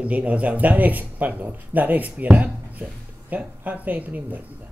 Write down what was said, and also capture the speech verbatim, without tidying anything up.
Dinozaur, dar, ex, pardon, dar expirat sunt, că asta e prin vârstă.